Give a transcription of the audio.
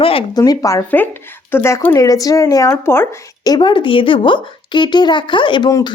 একদমই পারফেক্ট। তো দেখো নেড়েচেড়ে নেওয়ার পর এবার দিয়ে দেব কেটে রাখা এবং